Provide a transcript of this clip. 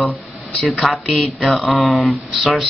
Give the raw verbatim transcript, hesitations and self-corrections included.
to copy the um source.